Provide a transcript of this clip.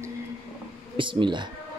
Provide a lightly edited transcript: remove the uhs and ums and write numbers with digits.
Bismillah.